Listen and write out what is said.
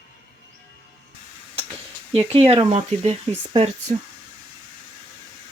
Який аромат іде із перцю?